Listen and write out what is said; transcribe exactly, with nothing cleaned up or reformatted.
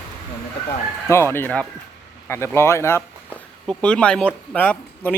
ในตะกร้า อ๋อนี่นะครับ ตัดเรียบร้อยนะครับ ลูกปืนใหม่หมดนะครับตัวนี้